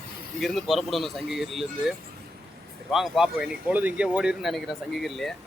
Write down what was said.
இங்கேருந்து புறப்படணும் சங்ககிரிலேருந்து. சரி வாங்க பார்ப்போம். இன்னைக்கு பொழுது இங்கே ஓடிடும்னு நினைக்கிறேன் சங்ககிரிலே.